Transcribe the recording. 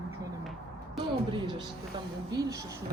Нічого нема. Ну, обріжеш, ти там убільшиш.